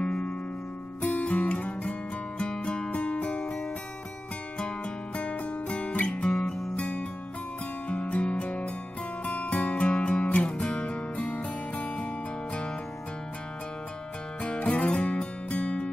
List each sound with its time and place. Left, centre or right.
0.0 s music: centre
4.6 s music: left
6.3 s music: centre
6.8 s music: left
14.4 s music: left